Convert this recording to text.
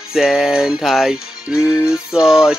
Sentai Ruso.